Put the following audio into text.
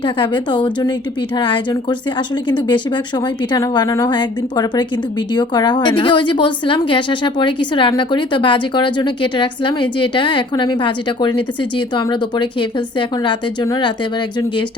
পিঠা খাবে, তো ওর জন্য একটু পিঠার আয়োজন করছি। আসলে কিন্তু বেশিরভাগ সময় পিঠা বানানো হয়, একদিন পরে পরে কিন্তু ভিডিও করা হয়। এদিকে ওই যে বলছিলাম গ্যাস আসার পরে কিছু রান্না করি, তো ভাজি করার জন্য কেটে রাখছিলাম। এই যে এটা এখন আমি ভাজিটা করে নিতেছি, যেহেতু আমরা দুপুরে খেয়ে ফেলছি, এখন রাতের জন্য, রাতে এবার একজন গেস্ট।